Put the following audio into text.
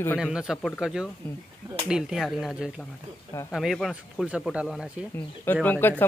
પણ એમનો સપોર્ટ કરજો, દિલથી હારી ના જાય એટલા માટે. અમે પણ ફૂલ સપોર્ટ આલવાના છીએ. તો ટૂંક જ.